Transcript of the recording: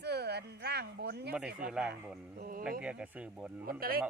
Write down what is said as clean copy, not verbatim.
ซื้ออันล่างบน บ่ได้ซื้อล่างบน ลางเทื่อก็ซื้อบน มันก็มา